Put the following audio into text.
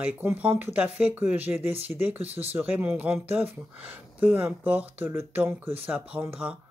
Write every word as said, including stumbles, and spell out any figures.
Et comprend tout à fait que j'ai décidé que ce serait mon grand œuvre, peu importe le temps que ça prendra.